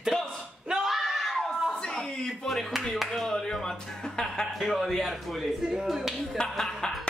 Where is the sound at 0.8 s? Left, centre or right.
Centre.